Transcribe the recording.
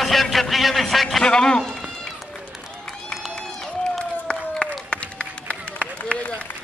Troisième, quatrième et cinquième. À vous.